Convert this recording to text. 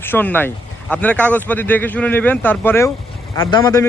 Option নাই। আপনারা কাগজপাতি দেখে শুনে নেবেন, তারপরেও আর দামাদামি।